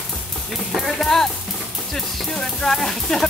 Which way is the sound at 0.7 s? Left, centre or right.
Centre.